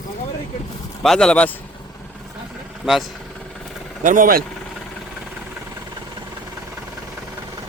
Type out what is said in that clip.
बस झाला, बस बस. तर मोबाईल.